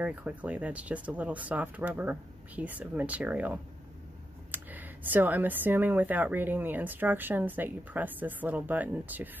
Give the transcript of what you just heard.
Very quickly. That's just a little soft rubber piece of material. So I'm assuming without reading the instructions that you press this little button to